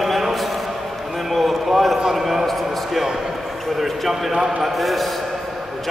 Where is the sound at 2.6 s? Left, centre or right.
Centre.